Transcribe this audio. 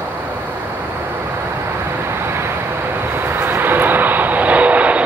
(no speech)